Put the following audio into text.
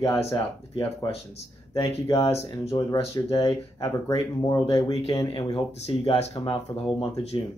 Guys out if you have questions. Thank you guys and enjoy the rest of your day. Have a great Memorial Day weekend, and we hope to see you guys come out for the whole month of June.